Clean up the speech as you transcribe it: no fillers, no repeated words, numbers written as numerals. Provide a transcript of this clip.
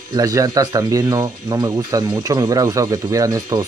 Las llantas también no me gustan mucho. Me hubiera gustado que tuvieran estos